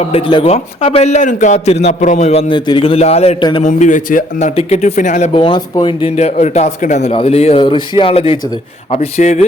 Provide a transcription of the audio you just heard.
അപ്ഡേറ്റിലേക്ക് പോകാം. അപ്പോൾ എല്ലാവരും കാത്തിരുന്ന പ്രോമോ വന്നെത്തിയിരിക്കുന്നു. ലാലേട്ടന്റെ മുമ്പിൽ വെച്ച് എന്നാൽ ticket finale bonus പോയിന്റിന്റെ ഒരു ടാസ്ക് ഉണ്ടായിരുന്നല്ലോ, അതിൽ ഋഷിയാണല്ലോ ജയിച്ചത്. അഭിഷേക്,